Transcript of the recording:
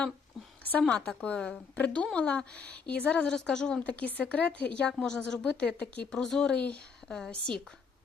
Сама так придумала, і зараз розкажу вам такий секрет, як можна зробити такий прозорий сік.